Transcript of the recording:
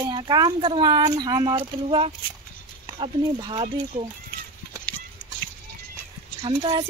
यहाँ काम करवान हम और पुलवा अपनी भाभी को। हम तो ऐसे।